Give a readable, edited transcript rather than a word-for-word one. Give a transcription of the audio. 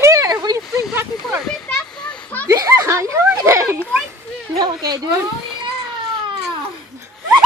Here, we swing back and forth. Yeah, you're okay. You're okay, dude. Oh yeah.